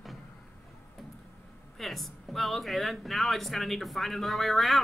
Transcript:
Piss. Well, okay, then. Now I just kind of need to find another way around.